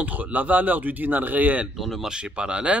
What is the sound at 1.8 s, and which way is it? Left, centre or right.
Speech, centre.